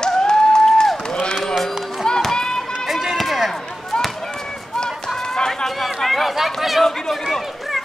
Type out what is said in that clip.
Enjoy the game. Gido, Gido.